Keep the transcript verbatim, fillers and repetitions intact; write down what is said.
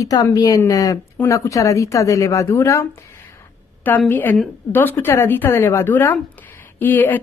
También eh, una cucharadita de levadura, también dos cucharaditas de levadura y.